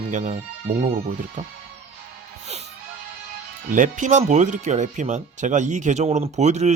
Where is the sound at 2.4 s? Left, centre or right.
Right.